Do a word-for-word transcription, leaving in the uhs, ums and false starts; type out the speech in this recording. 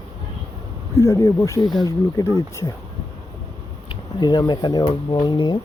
পীড়া নিয়ে বসে ঘাসগুলো কেটে দিচ্ছে। রিনাম এখানে ওর বল নিয়ে।